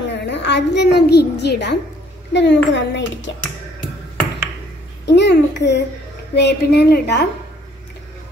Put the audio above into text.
ആദ്യം തന്നെ നമുക്ക് ഇഞ്ചി ഇടാം. എന്നിട്ട് നമുക്ക് നന്നായി ഇടിക്കാം. ഇനി നമുക്ക് വേപ്പിനില ഇടാം.